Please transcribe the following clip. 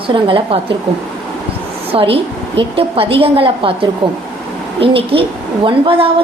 பாசுரங்களை பார்த்துருக்கோம். சாரி, 8 பதிகங்களை பார்த்துருக்கோம். இன்னைக்கு 9வது.